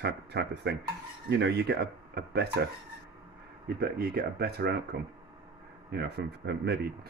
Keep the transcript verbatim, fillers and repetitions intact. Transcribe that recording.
Type type of thing. You know, you get a, a better, you bet you get a better outcome. You know, from uh, maybe.